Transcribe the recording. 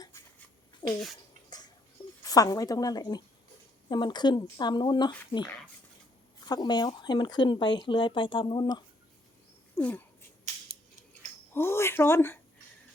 เออ ฝังไว้ตรงนั้นแหละนี่ ให้มันขึ้นตามนู้นเนาะนี่ ฟักแมวให้มันขึ้นไปเลื้อยไปตามนู้นเนาะ โอ้ยร้อน